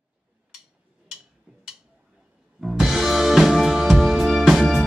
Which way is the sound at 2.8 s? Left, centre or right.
Centre.